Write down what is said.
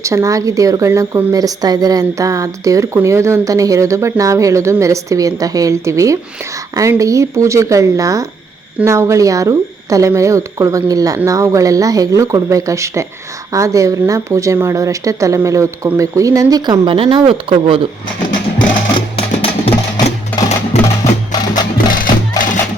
ಚೆನ್ನಾಗಿ ದೇವ್ರುಗಳನ್ನ ಮೆರೆಸ್ತಾ ಇದ್ದಾರೆ ಅಂತ. ಅದು ದೇವ್ರು ಕುಣಿಯೋದು ಅಂತಲೇ ಹೇಳೋದು, ಬಟ್ ನಾವು ಹೇಳೋದು ಮೆರೆಸ್ತೀವಿ ಅಂತ ಹೇಳ್ತೀವಿ. ಆ್ಯಂಡ್ ಈ ಪೂಜೆಗಳನ್ನ ನಾವುಗಳು ಯಾರು ತಲೆ ಮೇಲೆ ಹೊತ್ಕೊಳ್ಳುವಂಗಿಲ್ಲ, ನಾವುಗಳೆಲ್ಲ ಹೆಗಲು ಕೊಡಬೇಕಷ್ಟೆ. ಆ ದೇವ್ರನ್ನ ಪೂಜೆ ಮಾಡೋರಷ್ಟೇ ತಲೆ ಮೇಲೆ ಹೊತ್ಕೊಬೇಕು. ಈ ನಂದಿ ಕಂಬನ ನಾವು ಹೊತ್ಕೋಬೋದು.